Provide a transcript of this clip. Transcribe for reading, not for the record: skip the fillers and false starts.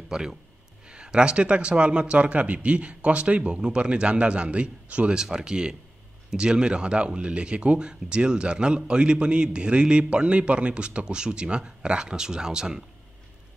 पर्यो। राष्ट्रियताका सवालमा चर्का बीपी कष्टै भोग्नुपर्ने जान्दा जान्दै स्वदेश फर्किए। जेलमै रहँदा उनले लेखेको जेल जर्नल अहिले पनि धेरैले पढ्नै पर्ने पुस्तकको सूचीमा राख्न सुझाउँछन्।